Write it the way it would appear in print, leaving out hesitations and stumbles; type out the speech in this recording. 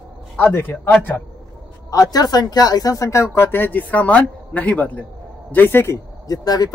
अब देखिए अचर, अचर संख्या ऐसा संख्या को कहते हैं जिसका मान नहीं बदले। जैसे कि जितना भी।